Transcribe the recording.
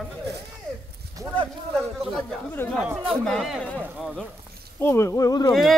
왜 어디로?